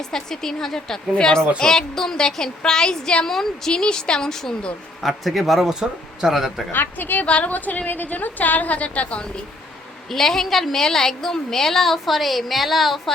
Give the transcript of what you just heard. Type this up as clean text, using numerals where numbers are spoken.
থাকছে 3000 টাকা। 12 বছর। একদম দেখেন প্রাইস যেমন জিনিস তেমন সুন্দর। 8 থেকে 12 বছর 4000 টাকা। 8 থেকে 12 বছরের মেয়েদের জন্য 4000 টাকা অনলি। লেহেঙ্গার মেলা, একদম মেলা অফারে, মেলা অফার।